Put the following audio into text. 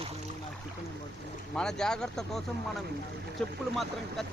మన జాగ్రత్త కోసం మనం చెప్పులు మాత్రం.